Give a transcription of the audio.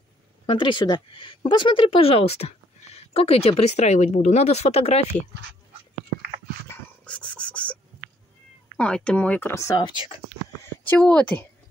Смотри сюда. Ну, посмотри, пожалуйста. Как я тебя пристраивать буду? Надо с фотографии. Кс-кс-кс. Ай, ты мой красавчик. Чего ты?